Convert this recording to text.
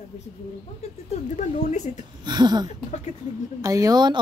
Sabi siguro, bakit ito? Di ba Lunes ito? Bakit biglang? Ayun.